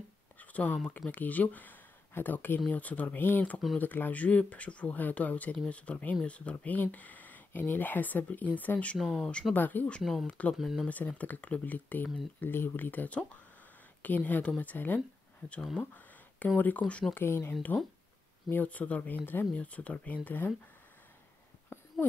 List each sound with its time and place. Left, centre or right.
0.4 s a sound: left
1.1 s speech: left
8.9 s speech: centre
9.2 s speech: centre
9.5 s speech: left
10.6 s speech: centre
11.1 s speech: left
15.8 s a sound: left
16.5 s speech: left
17.1 s speech: left
18.5 s speech: left
21.7 s a sound: left